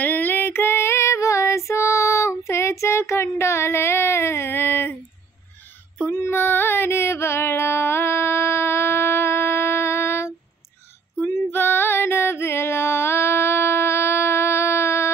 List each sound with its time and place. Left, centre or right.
0.0 s female singing: left
6.1 s music: left
11.5 s music: left